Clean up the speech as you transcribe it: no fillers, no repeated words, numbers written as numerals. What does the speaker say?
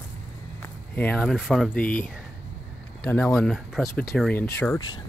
And I'm in front of the Dunnellon Presbyterian Church.